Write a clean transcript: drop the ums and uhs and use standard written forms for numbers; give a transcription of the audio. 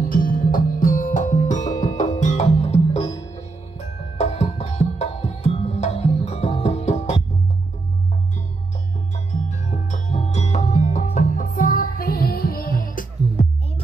(no speech)